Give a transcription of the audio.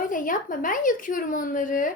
Öyle yapma, ben yıkıyorum onları.